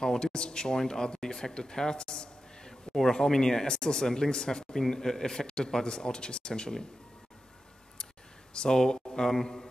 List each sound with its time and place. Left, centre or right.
0.0 s speech: centre
8.5 s speech: centre